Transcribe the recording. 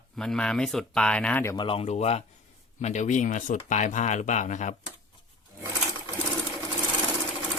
มันมาไม่สุดปลายนะ เดี๋ยวมาลองดูว่า มันจะวิ่งมาสุดปลายผ้าหรือเปล่านะครับ